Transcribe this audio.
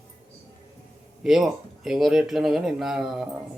ఏమో ఎవరు ఎట్లనో కానీ నా.